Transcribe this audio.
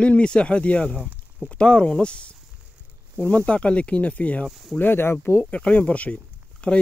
المساحة ديالها هكتار ونص، والمنطقة اللي كاينه فيها ولاد عبو إقليم برشيد.